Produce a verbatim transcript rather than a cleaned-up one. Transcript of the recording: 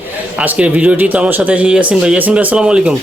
আজকের ভিডিওটি তো আমার সাথে আছে ইয়াসিন ভাই। ইয়াসিন ভাই, আসসালামু আলাইকুম।